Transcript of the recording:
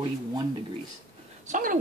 41 degrees. So I'm going to